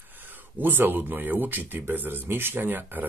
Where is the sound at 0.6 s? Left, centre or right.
Right.